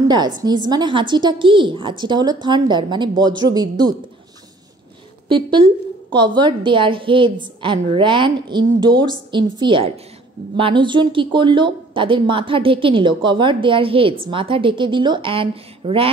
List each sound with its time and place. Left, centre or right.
0.1 s a woman's voice: centre
5.3 s speech: right